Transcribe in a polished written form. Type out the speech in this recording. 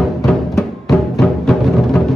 (no speech)